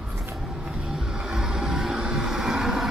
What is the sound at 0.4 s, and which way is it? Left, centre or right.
Vehicle, centre.